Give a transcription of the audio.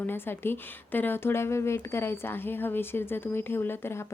ठेवण्यासाठी. तर थोडा वेळ वेट करायचा आहे. हवेशीर जर तुम्ही ठेवलं तर हा.